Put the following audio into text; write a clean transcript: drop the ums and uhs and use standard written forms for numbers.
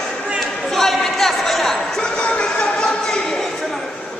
Стой, петля своя!